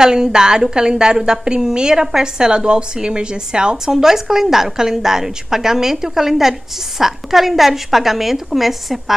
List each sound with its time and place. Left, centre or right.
0.0 s a woman's voice: centre